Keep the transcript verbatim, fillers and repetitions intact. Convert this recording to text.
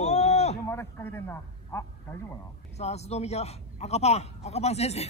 でもまだ引っ掛けてんな。あ、大丈夫かな。さあ、須藤美赤パン、赤パン先生。